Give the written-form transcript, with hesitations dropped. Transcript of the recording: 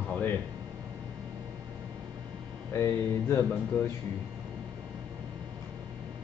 好累。哎，热门歌曲。